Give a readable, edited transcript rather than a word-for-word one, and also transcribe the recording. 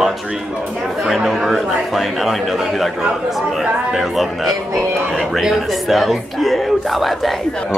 Audrey and a little friend over, and they're playing. I don't even know who that girl is, but they're loving that book. And Raven is so cute. OMG.